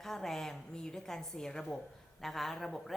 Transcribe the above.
ค่าแรงมีอยู่ด้วยกัน 4 ระบบนะคะ ระบบแรก